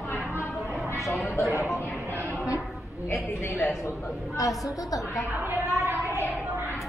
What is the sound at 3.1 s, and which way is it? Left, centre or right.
Speech, left.